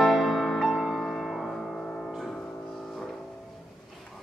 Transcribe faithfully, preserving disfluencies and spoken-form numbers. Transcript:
One, two, three.